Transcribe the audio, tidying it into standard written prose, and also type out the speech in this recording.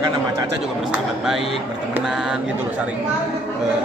Kan sama Caca juga bersahabat baik, bertemanan gitu loh, saling.